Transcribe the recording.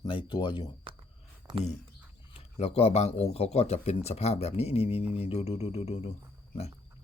ในตัวอยู่ นี่ แล้วก็บางองค์เขาก็จะเป็นสภาพแบบนี้นี่นี่นี่ดูดูดูดูดูดูนะ